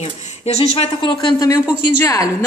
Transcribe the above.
E a gente vai estar colocando também um pouquinho de alho.